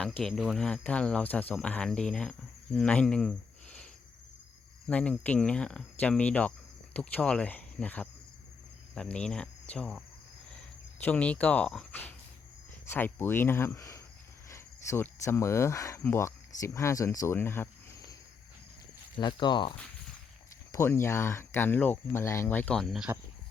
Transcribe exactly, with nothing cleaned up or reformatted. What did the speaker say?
สังเกตดูนะฮะถ้าเราสะสมอาหารดีนะฮะในหนึ่ง ในหนึ่งกิ่งนะฮะจะมีดอกทุกช่อเลยนะครับ แบบนี้นะฮะช่อ ช่วงนี้ก็ ใส่ปุ๋ยนะครับ สูตรเสมอบวก สิบห้าศูนย์ศูนย์ นะครับ แล้วก็ พ่นยากันโรคแมลงไว้ก่อนนะครับ